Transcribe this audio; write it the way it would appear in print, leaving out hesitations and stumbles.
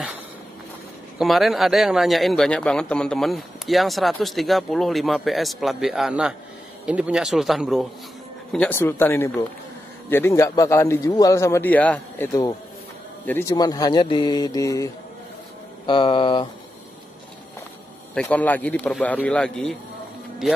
Kemarin ada yang nanyain banyak banget teman-teman, yang 135 PS plat BA. Nah, ini punya Sultan bro. Punya Sultan ini bro. Jadi nggak bakalan dijual sama dia itu. Jadi cuman hanya di recon lagi, diperbarui lagi. Dia.